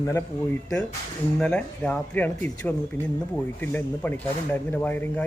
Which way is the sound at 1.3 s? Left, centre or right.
Centre.